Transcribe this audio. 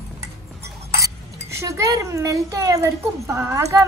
Sugar melt అయ్యే వరకు బాగా.